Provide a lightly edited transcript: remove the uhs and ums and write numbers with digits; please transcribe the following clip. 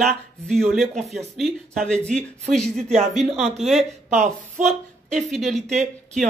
La vyole konfyans li, sa vle di frijidite a vin antre pa fot enfidelite ki.